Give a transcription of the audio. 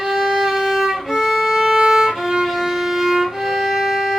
(no speech)